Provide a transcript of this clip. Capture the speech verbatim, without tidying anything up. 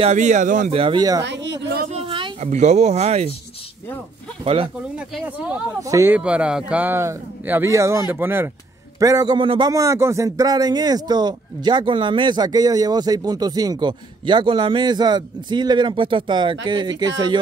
Había dónde, había. ¿Y globos hay? Globos hay. Hola. La columna aquella sí va para Sí, para acá había dónde poner. Pero como nos vamos a concentrar en esto, ya con la mesa, que ella llevó seis punto cinco, ya con la mesa, sí le hubieran puesto hasta, qué, qué sé yo.